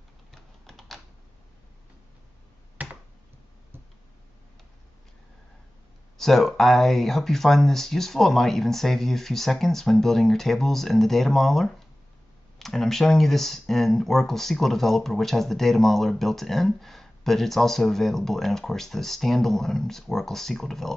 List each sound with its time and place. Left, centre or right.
0.3 s typing: centre
2.8 s finger snapping: centre
6.1 s speech: centre